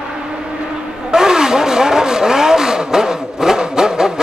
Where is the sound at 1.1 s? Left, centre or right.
Centre.